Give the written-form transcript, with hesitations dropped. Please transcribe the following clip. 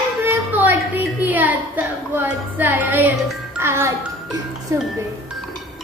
मैं पॉटी किया था बहुत सारा आज सुबह।